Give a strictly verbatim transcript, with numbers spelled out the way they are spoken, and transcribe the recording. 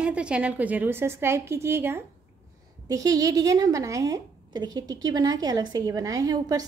हैं तो चैनल को ज़रूर सब्सक्राइब कीजिएगा। देखिए ये डिज़ाइन हम बनाए हैं, तो देखिए टिक्की बना के अलग से ये बनाए हैं ऊपर।